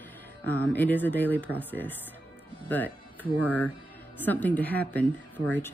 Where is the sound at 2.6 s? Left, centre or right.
Centre.